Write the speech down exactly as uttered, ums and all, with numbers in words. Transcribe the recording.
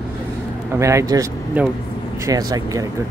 I mean, I just no chance I can get a good